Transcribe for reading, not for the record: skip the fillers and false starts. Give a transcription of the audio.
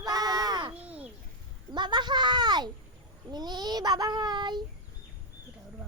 বাবা high, mini বাবা high.